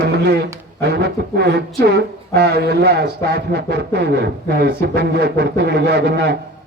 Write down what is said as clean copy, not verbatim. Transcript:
ನಮ್ಮಲ್ಲಿ 50ಕ್ಕೂ ಹೆಚ್ಚು ಎಲ್ಲ ಸ್ಟಾಫ್ನ ಕೊರತೆ ಇದೆ, ಸಿಬ್ಬಂದಿಯ ಕೊರತೆಗಳಿದೆ. ಅದನ್ನ.